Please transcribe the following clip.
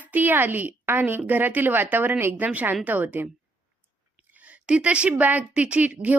ती आली आणि घरातील वातावरण एकदम शांत होते. ती तशी बॅग तिची घेऊन.